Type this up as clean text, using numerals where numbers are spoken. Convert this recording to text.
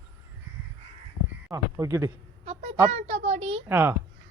ആ, നോക്കിയിട്ട്. അപ്പൊ ഇതാണ് കേട്ടോ പൊടി. ആ.